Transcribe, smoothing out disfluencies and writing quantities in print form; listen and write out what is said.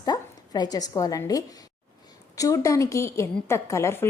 Fry చేసుకోవాలండి. చూడ్డానికి ఎంత కలర్ఫుల్.